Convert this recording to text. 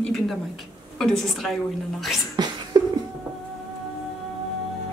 Ich bin der Mike. Und es ist 3 Uhr in der Nacht.